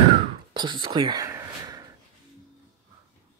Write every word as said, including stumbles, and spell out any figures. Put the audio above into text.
Coast is clear.